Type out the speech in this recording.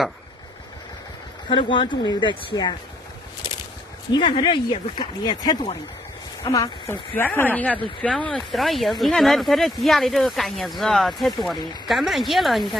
它这光种的有点浅，你看它这叶子干的也才多的，阿妈都卷了，你看都卷了，这叶子。你看它这底下的这个干叶子啊，才多的，干半截了，你看。